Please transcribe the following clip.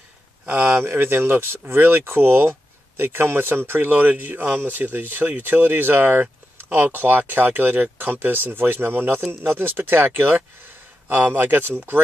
Everything looks really cool. They come with some preloaded, let's see, the utilities are all clock, calculator, compass, and voice memo. Nothing spectacular. I got some great